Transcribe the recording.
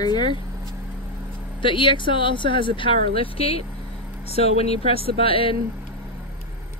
The EXL also has a power lift gate, so when you press the button,